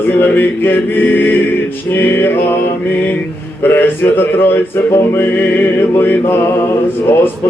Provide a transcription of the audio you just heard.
І на віки вічні. Амінь. Пресвята Тройце, помилуй нас, Господи.